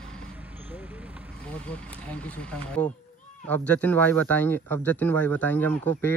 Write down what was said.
बहुत बहुत thank you Shwetank भाई। तो अब जतिन भाई बताएंगे हमको पेड़।